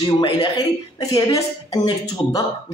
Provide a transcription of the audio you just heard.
وما إلى اخره، ما فيها باس انك توضا.